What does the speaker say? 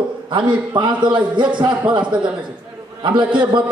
हामी 5 दललाई एकसाथ परास्त गर्नेछौँ। हामीलाई के।